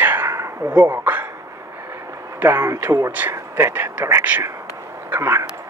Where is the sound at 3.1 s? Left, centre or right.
Right.